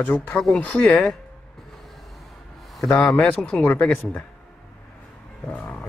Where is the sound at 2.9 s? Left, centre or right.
Centre.